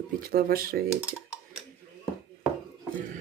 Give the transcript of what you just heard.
Купить лавашей этих.